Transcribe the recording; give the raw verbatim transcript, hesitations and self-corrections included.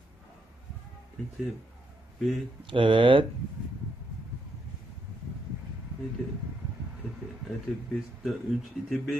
İki, bir. Evet. İki, iki, iki, bir, üç, iki, bir.